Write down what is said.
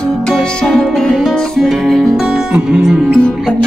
(no speech)